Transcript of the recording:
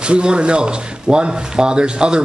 So we want to know is, one, there's other